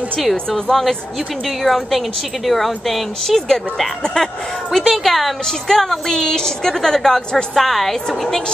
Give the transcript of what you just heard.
Too. So as long as you can do your own thing and she can do her own thing, she's good with that. We think she's good on a leash, she's good with other dogs her size, so we think